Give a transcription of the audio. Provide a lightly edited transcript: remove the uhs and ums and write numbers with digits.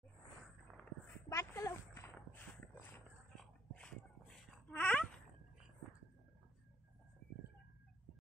बात कर लो। हाँ।